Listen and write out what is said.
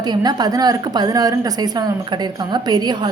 பார்த்தீங்கன்னா 16க்கு 16ன்ற சைஸில் வந்து நமக்கு கட்டியிருக்காங்க. பெரிய ஹால்.